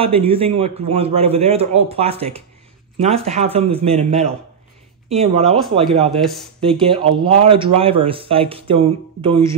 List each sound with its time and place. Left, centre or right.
0.0 s a man's voice: centre
6.0 s speech: centre
7.0 s speech: centre